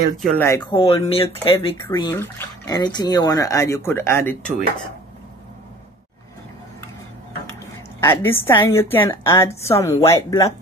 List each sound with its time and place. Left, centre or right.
0.4 s speech: centre
1.9 s speech: centre
8.0 s speech: centre